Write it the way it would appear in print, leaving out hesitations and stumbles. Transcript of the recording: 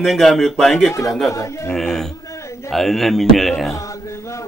Nenge a mi kpa inge kera nga ga. Aren a mi ne la yô.